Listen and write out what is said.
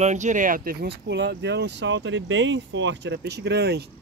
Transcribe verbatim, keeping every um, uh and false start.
Pulando direto, teve uns pulando, deram um salto ali bem forte, era peixe grande.